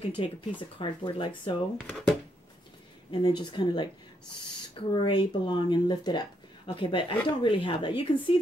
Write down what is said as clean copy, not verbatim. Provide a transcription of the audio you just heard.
You can take a piece of cardboard like so, and then just kind of like scrape along and lift it up. Okay, but I don't really have that. You can see.